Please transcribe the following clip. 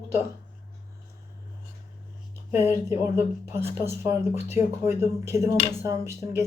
Da verdi. Orada bir paspas vardı. Kutuya koydum. Kedi maması almıştım.